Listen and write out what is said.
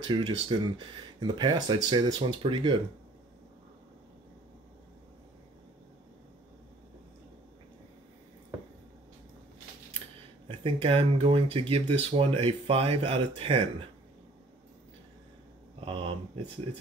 To just in the past, I'd say this one's pretty good. I think I'm going to give this one a 5 out of 10. It's